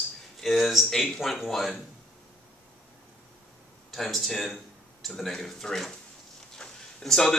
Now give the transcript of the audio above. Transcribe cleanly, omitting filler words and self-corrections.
Is 8.1 times 10 to the negative 3. And so